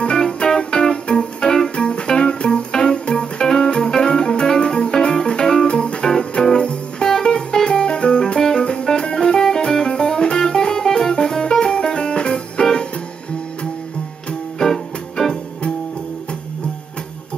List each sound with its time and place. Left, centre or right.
0.0 s music: left
14.6 s music: centre